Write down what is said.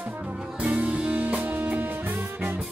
(no speech)